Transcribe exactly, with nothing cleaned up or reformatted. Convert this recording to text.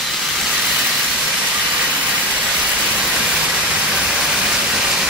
(no speech)